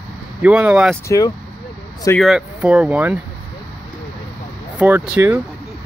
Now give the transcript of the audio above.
You won the last two, so you're at 4-1. 4-2.